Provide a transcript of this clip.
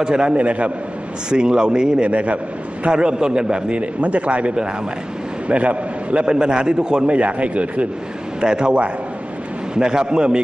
ราะฉะนั้นเนี่ยนะครับสิ่งเหล่านี้เนี่ยนะครับถ้าเริ่มต้นกันแบบนี้เนี่ยมันจะกลายเป็นปัญหาใหม่นะครับและเป็นปัญหาที่ทุกคนไม่อยากให้เกิดขึ้นแต่ถ้าว่า นะครับเมื่อมี